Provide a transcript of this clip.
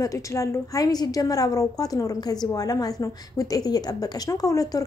ይችላሉ። ሀይሚ ሲጀመር አብረው እኮ አትኖርም ከዚህ በኋላ ማለት ነው። ውጤት እየጠበቀች ነው። ከ2 ወር።